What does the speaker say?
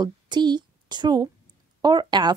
T, true, or F.